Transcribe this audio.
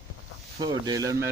Fördelen med